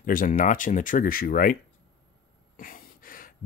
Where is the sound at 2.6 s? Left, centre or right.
Left.